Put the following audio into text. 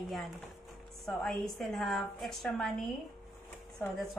Ayan. So I still have extra money. So that's